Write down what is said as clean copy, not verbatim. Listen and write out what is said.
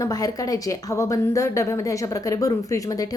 बाहेर काढायचे, हवा बंद डब्यामध्ये अशा प्रकारे भरून फ्रीजमध्ये.